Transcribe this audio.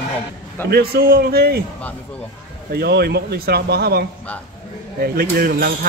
ជំរាបសួរបងធី។ បាទ ជំរាបសួរបង។ អាយយមុខដូចស្រស់បោះហ៎បង។ បាទ។ លេចលឺដំណឹងថា